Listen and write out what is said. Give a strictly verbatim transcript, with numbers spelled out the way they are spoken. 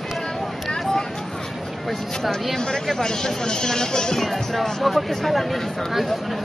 Pues está bien para que varias personas tengan la oportunidad de trabajar. No, porque es para mí. Ah, entonces no.